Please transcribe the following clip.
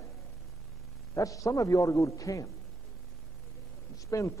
That's some of you ought to go to camp. Spend